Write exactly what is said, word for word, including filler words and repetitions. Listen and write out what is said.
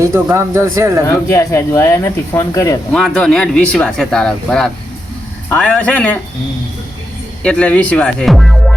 એ તો ગામ જલશે લગભગ. ક્યાં છે? હજુ આયા નથી, ફોન કર્યો તો. વાંધો ને, હેડ, વિશ્વાસ છે તારા ઉપર. આ આવ્યો છે ને એટલે વિશ્વાસ છે.